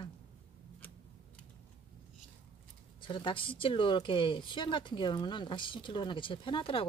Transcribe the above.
저는 낚싯줄로 이렇게 수영 같은 경우는 낚싯줄로 하는 게 제일 편하더라고요.